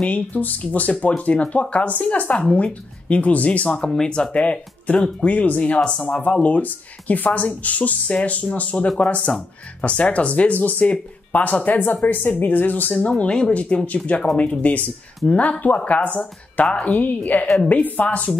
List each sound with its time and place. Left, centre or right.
0.1 s speech: left; by 4.3 s centre
4.3 s speech: left